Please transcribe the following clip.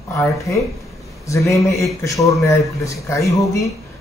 Part है। जिले में एक किशोर न्याय पुलिस इकाई होगी।